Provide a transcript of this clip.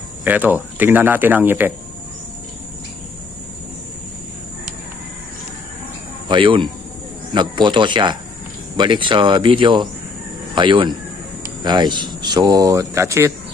Eto, tingnan natin ang effect. Ayun, nagphoto siya. Balik sa video. Ayun. Guys, so that's it.